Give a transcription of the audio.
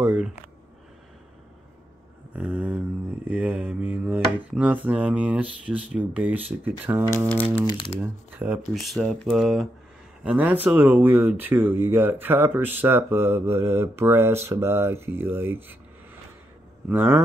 And yeah, I mean, like, nothing, I mean, it's just your basic katana, the copper seppa. And that's a little weird, too. You got copper seppa, but a brass habaki, like, not